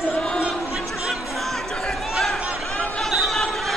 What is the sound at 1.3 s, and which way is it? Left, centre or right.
Chatter, centre.